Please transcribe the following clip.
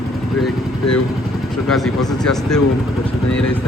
Pyk, tył. Przy okazji pozycja z tyłu, pośredniej.